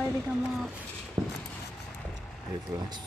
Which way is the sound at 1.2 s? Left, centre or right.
Right.